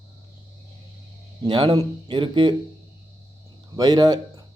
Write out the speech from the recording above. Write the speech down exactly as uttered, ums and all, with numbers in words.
ஞானம் இருக்கு, வைரா.